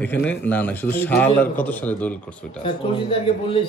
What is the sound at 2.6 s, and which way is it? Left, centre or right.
Speech, centre.